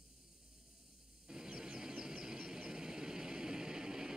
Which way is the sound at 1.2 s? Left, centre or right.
Right.